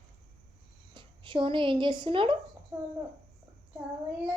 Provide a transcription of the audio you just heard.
సోను ఏం చేస్తున్నాడు?